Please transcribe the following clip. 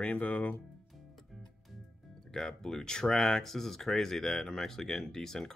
Rainbow. I got blue tracks. This is crazy that I'm actually getting decent